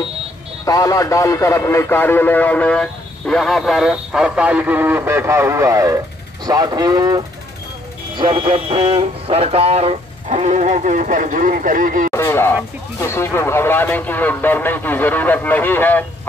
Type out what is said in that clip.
ताला डालकर अपने कार्यालयों में यहाँ पर हड़ताल के लिए बैठा हुआ है। साथियों, जब जब भी सरकार हम लोगों के ऊपर जुल्म करेगी, किसी को घबराने की और डरने की जरूरत नहीं है।